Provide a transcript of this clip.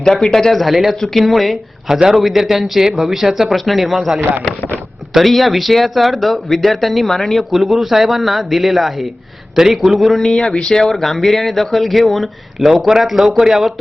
विद्यापीठाच्या झालेल्या चुकींमुळे हजारो विद्यार्थ्यांचे भविष्याचा प्रश्न निर्माण झालेला आहे. तरी या विषयाचा अर्ज विद्यार्थ्यांनी माननीय कुलगुरू साहेबांना दिलेला आहे. तरी कुलगुरूंनी या विषयावर गांभीर्याने दखल घेऊन लवकरात लवकर यावर.